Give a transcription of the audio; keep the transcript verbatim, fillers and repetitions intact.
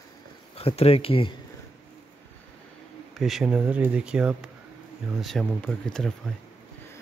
ख़तरे की पेश नज़र। ये देखिए आप, यहाँ से हम ऊपर की तरफ आए।